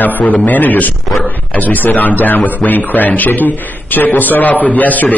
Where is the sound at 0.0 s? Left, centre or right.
Left.